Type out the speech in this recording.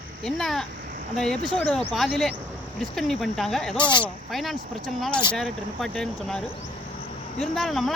என்ன அந்த எபிசோடு பாதியிலே டிஸ்கன்டினியூ பண்ணிட்டாங்க. ஏதோ ஃபைனான்ஸ் பிரச்சனைனால டேரக்டர் நிப்பாட்டேன்னு சொன்னார். இருந்தாலும் நம்மளாம்.